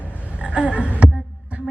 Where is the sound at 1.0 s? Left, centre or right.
Right.